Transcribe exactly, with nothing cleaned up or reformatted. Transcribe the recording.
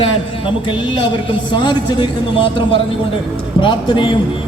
നമുക്കെല്ലാവർക്കും സാധിച്ചത് എന്ന് മാത്രം പറഞ്ഞുകൊണ്ട് പ്രാർത്ഥനയും.